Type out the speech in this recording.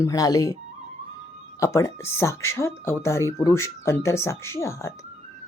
म्हणाले, आपण साक्षात अवतारी पुरुष अंतरसाक्षी आहात.